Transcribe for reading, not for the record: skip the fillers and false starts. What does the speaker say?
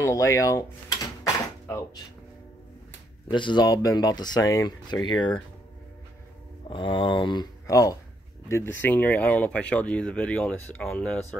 The layout. Ouch. This has all been about the same through here. Oh, did the scenery. I don't know if I showed you the video on this or